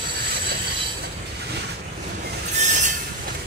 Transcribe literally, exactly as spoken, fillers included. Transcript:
(no speech)